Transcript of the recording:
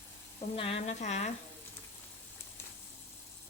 ต้มน้ำนะคะ